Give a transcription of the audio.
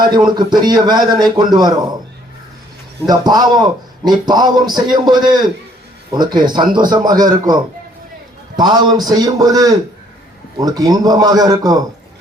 உனக்கு பெரிய வேதனை கொண்டு வரும். இந்த பாவம், நீ பாவம் செய்யும் போது உனக்கு சந்தோஷமாக இருக்கும். பாவம் செய்யும் போது உனக்கு இன்பமாக இருக்கும்.